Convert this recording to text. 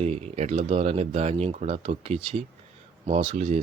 ఎడ్ల ద్వారానే ధాన్యం కూడా తొక్కించి మోసలు చేసి.